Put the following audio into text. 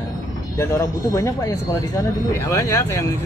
Dan orang butuh banyak Pak yang sekolah di sana dulu. Ya, banyak yang.